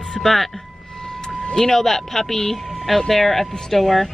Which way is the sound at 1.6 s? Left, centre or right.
Centre.